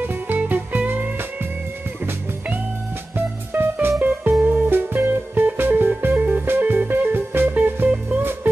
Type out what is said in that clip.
(no speech)